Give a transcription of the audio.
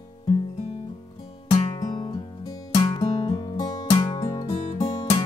(no speech)